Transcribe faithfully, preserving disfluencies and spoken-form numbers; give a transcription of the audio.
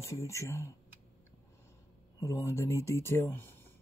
Future. Little underneath detail.